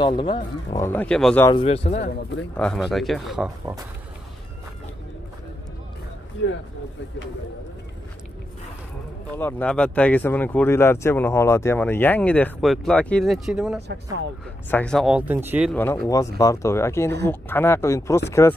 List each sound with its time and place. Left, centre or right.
0.0 s speech: centre
0.8 s speech: centre
1.5 s speech: left
2.5 s speech: centre
9.4 s speech: centre
15.7 s speech: centre